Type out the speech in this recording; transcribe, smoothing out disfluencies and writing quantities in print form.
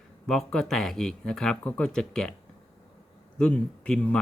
บล็อกก็แตกอีกนะครับเขาก็จะแกะ รุ่นพิมพ์ใหม่